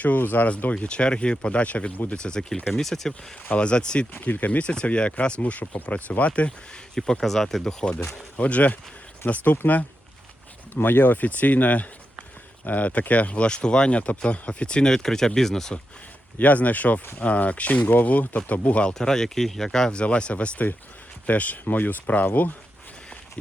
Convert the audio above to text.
Зараз довгі черги, подача відбудеться за кілька місяців, але за ці кілька місяців я якраз мушу попрацювати і показати доходи. Отже, наступне моє офіційне таке влаштування, тобто офіційне відкриття бізнесу. Я знайшов księgową, тобто бухгалтера, яка взялася вести теж мою справу.